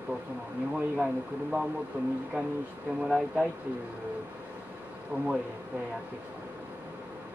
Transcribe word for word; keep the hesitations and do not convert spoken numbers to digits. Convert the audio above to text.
その日本以外の車をもっと身近にしてもらいたいっていう思いでやってきた。